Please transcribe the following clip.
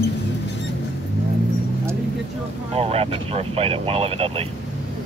I didn't get your card. More rapid for a fight at 111 Dudley.